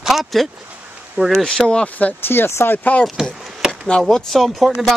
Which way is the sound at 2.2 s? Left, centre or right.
Left.